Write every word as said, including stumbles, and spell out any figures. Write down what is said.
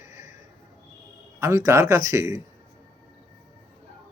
আমি তার কাছে।